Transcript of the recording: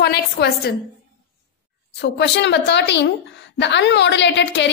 For next question. So question number 13, the unmodulated